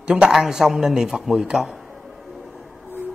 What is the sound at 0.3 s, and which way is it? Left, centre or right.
A man's voice, centre.